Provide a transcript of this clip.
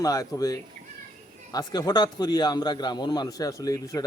নাই, তবে আজকে হঠাৎ করিয়া আমরা গ্রামের মানুষে আসলে এই বিষয়টা।